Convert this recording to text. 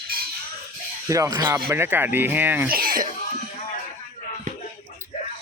พี่น้องครับบรรยากาศดีแห้ง